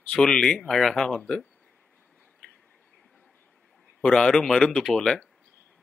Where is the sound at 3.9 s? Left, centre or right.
Centre.